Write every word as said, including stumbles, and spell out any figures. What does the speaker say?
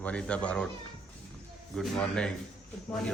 Vanita Barot, good morning.